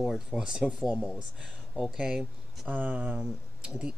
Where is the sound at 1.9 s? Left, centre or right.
Centre.